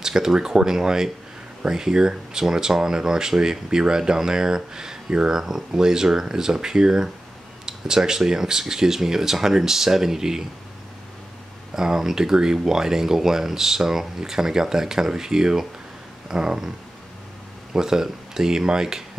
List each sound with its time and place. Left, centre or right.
0.0 s speech: centre
11.7 s speech: centre
17.7 s speech: centre